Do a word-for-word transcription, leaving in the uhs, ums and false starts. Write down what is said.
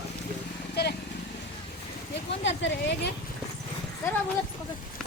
चले, हे कोण धरतं रे? हे घे, धर बाबू, धर, पकड.